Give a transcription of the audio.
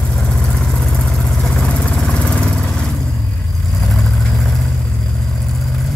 (no speech)